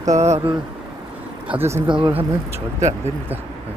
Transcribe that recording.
를 받을 생각을 하면 절대 안 됩니다.